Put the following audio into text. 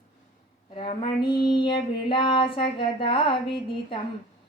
रमणीयविलासगदाविदितं।